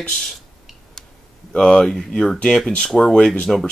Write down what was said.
Your dampened square wave is number